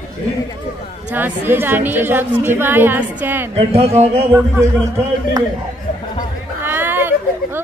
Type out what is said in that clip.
ঝাঁসি রানী লক্ষ্মীবাই আসছেন। गड्ढा कहाँ का वो भी देख रखा है आंटी ने। আর।